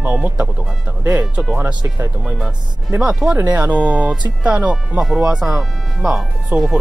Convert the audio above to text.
思ったことがあったので、ちょっとお話していきたいと思います。で、とあるね、ツイッターの、フォロワーさん、相互フォロ